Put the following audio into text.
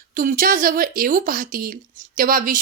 तुमच्याजवळ येऊ पाहतील तेव्हा.